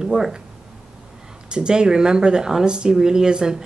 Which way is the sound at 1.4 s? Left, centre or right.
Right.